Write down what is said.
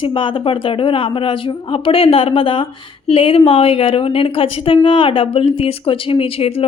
బాధపడతాడు రామరాజు. అప్పుడే నర్మద, లేదు మావయ్య గారు, నేను ఖచ్చితంగా ఆ డబ్బుల్ని తీసుకొచ్చి మీ చేతిలో.